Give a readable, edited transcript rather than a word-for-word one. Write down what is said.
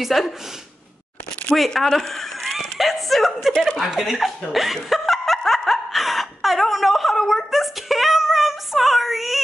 You said? Wait, Adam. It zoomed in. I'm going to kill you. I don't know how to work this camera. I'm sorry.